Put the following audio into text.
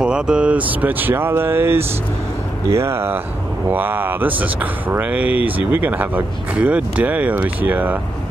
Others, speciales. Yeah, wow, this is crazy. We're gonna have a good day over here.